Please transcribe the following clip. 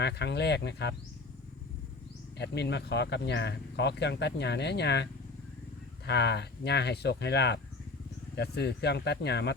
มาครั้งแรกนะครับ แอดมินมาขอกับยาขอเครื่องตัดหญ้าเนี่ยยา ถ้ายาให้โชคให้ลาบ จะซื้อเครื่องตัดหญ้ามา